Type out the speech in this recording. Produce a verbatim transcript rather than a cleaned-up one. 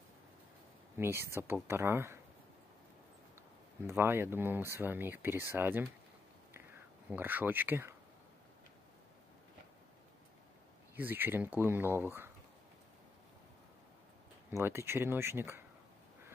Месяца полтора, два, я думаю, мы с вами их пересадим в горшочки и зачеренкуем новых. В этот череночник.